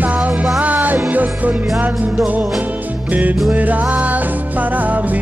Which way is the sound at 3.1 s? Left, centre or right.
Right.